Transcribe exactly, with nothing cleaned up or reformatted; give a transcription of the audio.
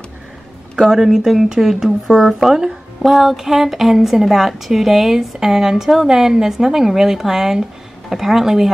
Got anything to do for fun? Well, camp ends in about two days, and until then, there's nothing really planned. Apparently we have